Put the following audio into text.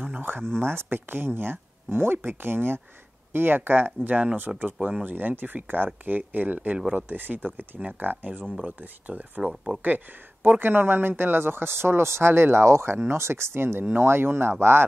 Una hoja más pequeña, muy pequeña, y acá ya nosotros podemos identificar que el brotecito que tiene acá es un brotecito de flor. ¿Por qué? Porque normalmente en las hojas solo sale la hoja, no se extiende, no hay una vara.